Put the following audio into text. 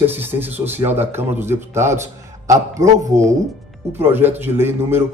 Assistência Social da Câmara dos Deputados aprovou o projeto de lei número